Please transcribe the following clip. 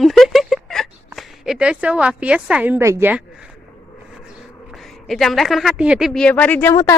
এটা হচ্ছে ওয়াফিয়া সাইম ভাইয়া। এই যে আমরা এখন হাঁটি হাঁটি বিয়ে বাড়ি যাবো।